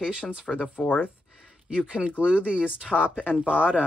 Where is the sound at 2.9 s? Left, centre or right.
Centre.